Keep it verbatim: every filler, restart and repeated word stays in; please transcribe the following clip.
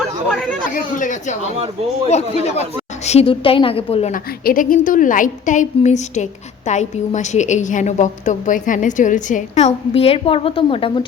খুলে গেছে আমার বউ। সিঁদুরটাই নাকে পড়লো না, এটা কিন্তু life time mistake. তাই পিউ মাসি এই হেন বক্তব্য এখানে চলছে। হ্যাঁ, বিয়ের পর্ব তো মোটামুটি।